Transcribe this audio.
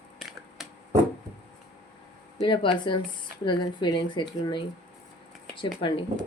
వీళ్ళ persons present feelings ఎట్లున్నాయి చెప్పండి.